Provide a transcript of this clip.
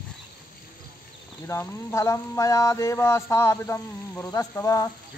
इदं फलं मया देव स्थापितं वृतस्तव।